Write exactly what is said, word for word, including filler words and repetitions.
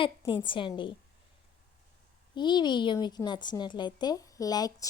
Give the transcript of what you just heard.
ప్రయత్నించండి. ఈ వీడియో మీకు నచ్చినట్లయితే లైక్.